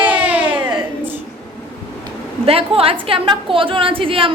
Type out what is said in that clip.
দেখো আজকে আমরা কজন আছি যে।